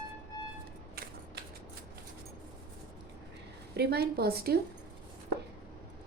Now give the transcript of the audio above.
Remain positive.